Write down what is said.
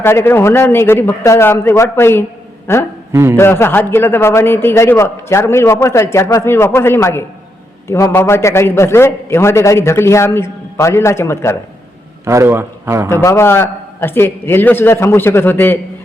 कार्यक्रम होणार नाही, गरीब भक्त आमचे वाट पाहिन. हं? तर असा हात गेला तर बाबांनी ती गाडी 4 मैल वापस आली, 4-5 मैल वापस आली मागे. तेव्हा बाबा त्या गाडीत बसले, तेव्हा ते गाडी धकली. हा आम्ही पाहिलेला चमत्कार आहे. अरे वा, हा. तर बाबा असे रेल्वेसुद्धा थांबवू शकत होते.